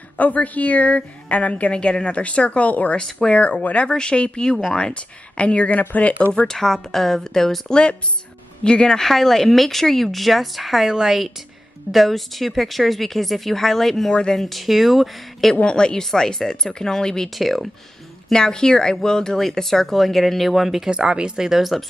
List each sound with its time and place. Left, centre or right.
0.2 s a woman's voice: left
1.7 s speech: left
3.1 s speech: centre
3.3 s a woman's voice: left
6.4 s speech: centre
8.6 s speech: left; by 15.5 s centre
15.6 s speech: centre
17.3 s speech: centre
18.3 s speech: centre
20.9 s speech: right